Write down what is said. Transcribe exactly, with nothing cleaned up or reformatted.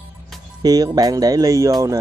Khi các bạn để ly vô nè.